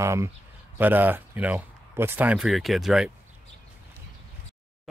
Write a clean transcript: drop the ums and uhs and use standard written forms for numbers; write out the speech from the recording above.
But you know, what's time for your kids, right?